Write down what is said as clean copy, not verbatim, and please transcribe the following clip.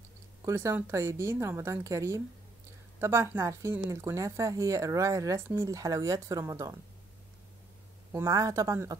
كل سنة وأنتم طيبين، رمضان كريم. طبعا إحنا عارفين ان الكنافة هي الراعي الرسمي للحلويات في رمضان، ومعاها طبعا.